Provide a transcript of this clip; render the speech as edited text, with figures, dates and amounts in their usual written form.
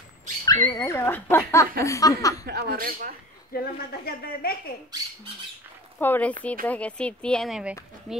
Sí, ella va. A barrer, va. Yo la maté ya de meque. Pobrecito, es que sí tiene, ve.